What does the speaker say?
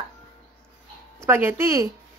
Spaghetti.